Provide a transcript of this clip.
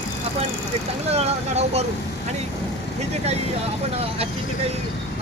आपण एक चांगला लढा उभारू आणि हे जे काही आपण आजची जे काही.